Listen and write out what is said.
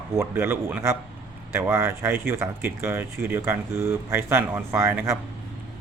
หวดเดือดระอุนะครับ แต่ว่าใช้ชื่อภาษาอังกฤษก็ชื่อเดียวกันคือ Prison on Fire นะครับ